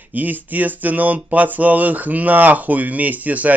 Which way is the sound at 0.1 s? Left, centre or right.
Right.